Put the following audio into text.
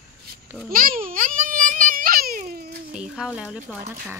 นั่นนั่นนั่นนั่นนั่น สีเข้าแล้วเรียบร้อยนะคะ